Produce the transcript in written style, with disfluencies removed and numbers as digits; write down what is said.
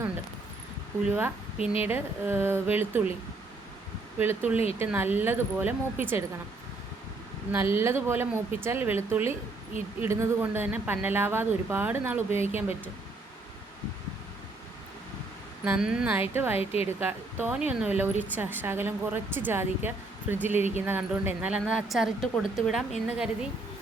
ഉണ്ട്. ഉലുവ, പിന്നീട് വെളുത്തുള്ളി ഇട്ട് നല്ലതുപോലെ മൂപ്പിച്ചെടുക്കണം. നല്ലതുപോലെ മൂപ്പിച്ചാൽ വെളുത്തുള്ളി ഇടുന്നത് കൊണ്ട് തന്നെ പന്നലാവാതെ ഒരുപാട് നാൾ ഉപയോഗിക്കാൻ പറ്റും. നന്നായിട്ട് വഴറ്റിയെടുക്കുക. തോനെയൊന്നുമില്ല, ഒരു ശകലം കുറച്ച് ജാതിക്ക ഫ്രിഡ്ജിലിരിക്കുന്ന കണ്ടുകൊണ്ട് എന്നാൽ അന്ന് അച്ചാറിട്ട് കൊടുത്തു വിടാം എന്ന് കരുതി.